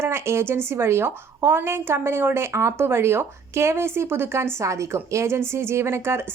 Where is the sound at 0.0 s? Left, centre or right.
Right.